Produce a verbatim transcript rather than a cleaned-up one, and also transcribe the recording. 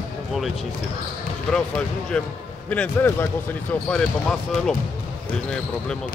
Un volei cinstit. Și vreau să ajungem, bineînțeles, dacă o să ni se ofere pe masă, luăm. Deci nu e problemă.